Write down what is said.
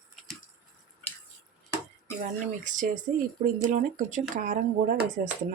ఇవన్నీ మిక్స్ చేసి ఇప్పుడు ఇందులోనే కొంచెం కారం కూడా వేసేస్తున్నాను.